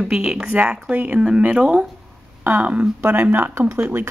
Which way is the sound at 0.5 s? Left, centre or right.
Right.